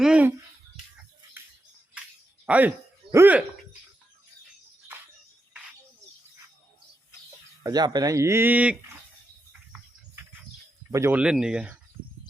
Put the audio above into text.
ไอ้เฮ้ย อาญาไปไหนอีก ไปโยนเล่นอีกไง